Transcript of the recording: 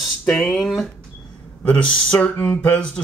Stain that a certain Pezda